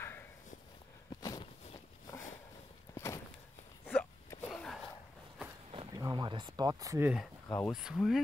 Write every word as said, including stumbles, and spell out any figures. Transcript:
So. Mal das Botzel rausholen.